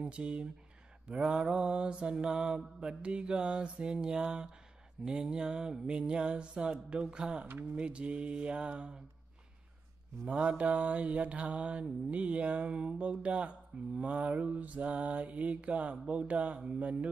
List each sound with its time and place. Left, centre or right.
0.0 s speech: right
5.0 s mantra: centre
7.7 s speech: right
10.2 s speech: right